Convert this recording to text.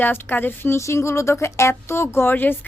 Just কাজের ফিনিশিংগুলো দেখো, এত গর্জিয়াস।